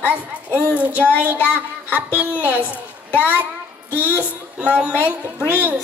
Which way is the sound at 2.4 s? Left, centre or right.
Right.